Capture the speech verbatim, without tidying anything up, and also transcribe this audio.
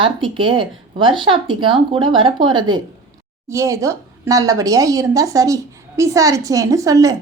கார்த்திக்கு வருஷாப்திக்கும் கூட வரப்போகிறது. ஏதோ நல்லபடியாக இருந்தால் சரி, விசாரிச்சேன்னு சொல்லு.